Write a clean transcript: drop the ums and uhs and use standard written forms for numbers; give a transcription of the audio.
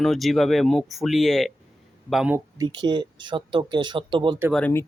যেভাবে মুখ ফুলিয়ে বা মুখ দেখিয়ে সত্যকে সত্য বলতে পারে।